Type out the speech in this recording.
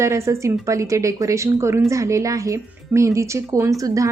तर असं सिम्पल इथे डेकोरेशन करून झालेलं आहे. मेहंदीचे कोनसुद्धा.